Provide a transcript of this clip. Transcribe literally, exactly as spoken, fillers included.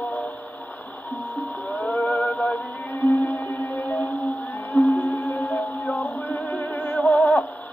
E dai limbi si arriva.